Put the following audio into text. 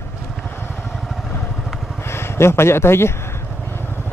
Ya, panjat atas lagi.